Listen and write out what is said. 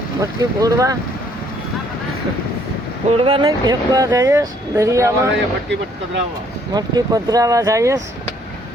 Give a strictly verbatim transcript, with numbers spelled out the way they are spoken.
મટકી ફોડવા, ફોડવા નહીં, ફેંકવા જઈએ દરિયામાં. મટકી પધરાવા. મટકી પધરાવા જઈએ.